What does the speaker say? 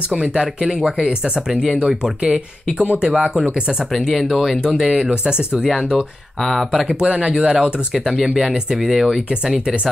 Comentar qué lenguaje estás aprendiendo y por qué, y cómo te va con lo que estás aprendiendo, en dónde lo estás estudiando, para que puedan ayudar a otros que también vean este video y que están interesados.